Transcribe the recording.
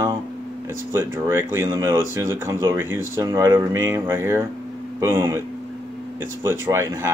It's split directly in the middle. As soon as it comes over Houston, right over me, right here, boom, it splits right in half.